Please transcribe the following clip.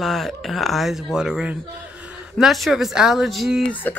Lot and her eyes watering. I'm not sure if it's allergies.